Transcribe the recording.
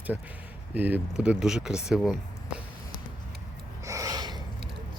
І буде дуже красиво.